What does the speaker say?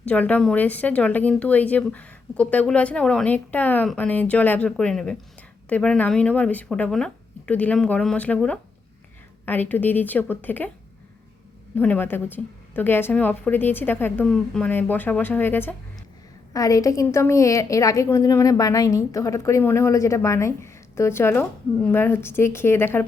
জলটাও মরে এসছে। জলটা কিন্তু এই যে কোপ্তাগুলো আছে না, ওরা অনেকটা মানে জল অ্যাবজর্ব করে নেবে। তো এবারে নামিয়ে নেবো, আর বেশি ফোটাবো না। একটু দিলাম গরম মশলা গুঁড়ো, আর একটু দিয়ে দিচ্ছি ওপর থেকে ধনে পাতা কুচি। তো গ্যাস আমি অফ করে দিয়েছি। দেখো একদম মানে বসা বসা হয়ে গেছে। আর এটা কিন্তু আমি এর আগে কোনোদিনও মানে বানাইনি, তো হঠাৎ করে মনে হলো যেটা বানাই। তো চলো এবার হচ্ছে যে খেয়ে দেখার।